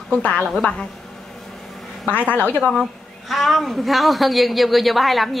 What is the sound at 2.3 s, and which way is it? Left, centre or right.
Speech, left.